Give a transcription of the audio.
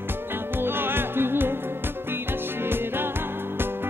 L'amore tuo ti lascerà.